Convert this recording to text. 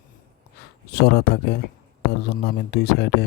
চড়া থাকে, তার জন্য আমি দুই সাইডে।